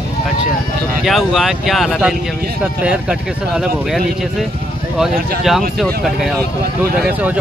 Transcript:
अच्छा, तो क्या हुआ है, क्या हालत है इनकी अभी? इसका पैर कट के सर अलग हो गया नीचे से और एक जांघ से और कट गया उसको दो जगह से, और जो।